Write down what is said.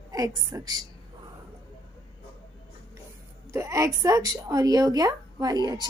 X अक्ष। तो x अक्ष और ये हो गया वाई अक्ष।